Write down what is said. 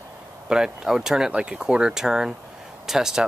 But I would turn it like a quarter turn, test out.